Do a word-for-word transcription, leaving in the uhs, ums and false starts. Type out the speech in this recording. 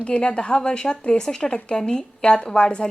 गेल्या दहा वर्षात त्रेसष्ट टक्क्यांनी यात वाढ झाली.